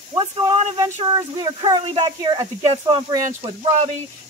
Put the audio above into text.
What's going on, adventurers? We are currently back here at the Goetzwamp Ranch with Robbie.